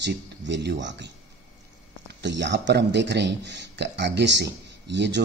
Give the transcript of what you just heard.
Value आ गई। तो यहाँ पर हम देख रहे हैं कि आगे से ये जो